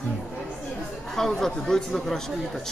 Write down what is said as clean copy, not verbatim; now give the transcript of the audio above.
ハウザーってドイツのクラシックギター。